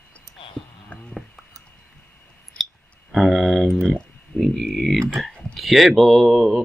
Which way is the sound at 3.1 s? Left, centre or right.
Centre.